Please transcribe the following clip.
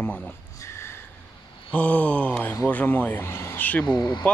Ой, боже мой, шыбу упал.